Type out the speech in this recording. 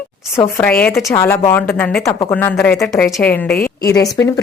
So fry అయితే చాలా బాగుంటుందండి, తప్పకుండా అందరూ అయితే ట్రై చేయండి. ఈ రెసిపీని.